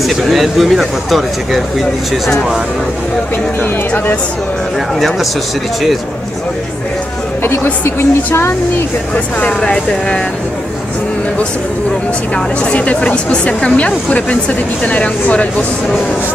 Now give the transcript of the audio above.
Sì, perché è il 2014 che è il 15º anno di attività. Quindi adesso andiamo verso il 16º. E di questi 15 anni che cosa terrete nel vostro futuro musicale? Cioè, siete predisposti a cambiare oppure pensate di tenere ancora il vostro?